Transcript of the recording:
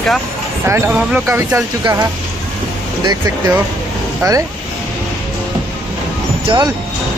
का। एंड अब हम लोग का भी चल चुका है, देख सकते हो। अरे चल।